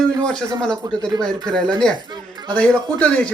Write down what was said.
नवीन वर्षाचं मला कुठेतरी बाहेर फिरायला न्या. आता हिला कुठं न्यायची?